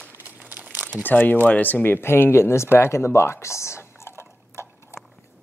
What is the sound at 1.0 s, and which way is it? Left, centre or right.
Speech, left.